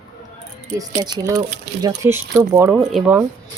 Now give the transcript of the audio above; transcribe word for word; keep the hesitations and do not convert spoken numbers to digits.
পিসটা ছিল যথেষ্ট বড় এবং।